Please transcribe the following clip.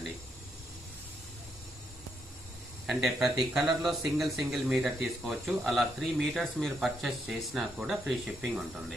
అంటే ప్రతి కలర్ లో single single metre తీసుకోవచ్చు. అలా 3 మీటర్స్ మీరు పర్చేస్ చేసినా కూడా ఫ్రీ షిప్పింగ్ ఉంటుంది.